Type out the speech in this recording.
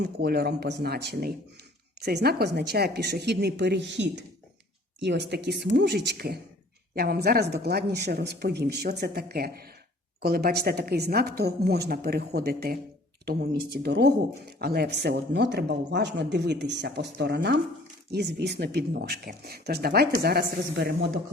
Кольором позначений. Цей знак означає пішохідний перехід. І ось такі смужечки, я вам зараз докладніше розповім, що це таке. Коли бачите такий знак, то можна переходити в тому місці дорогу, але все одно треба уважно дивитися по сторонам і, звісно, під ножки. Тож давайте зараз розберемо докладніше.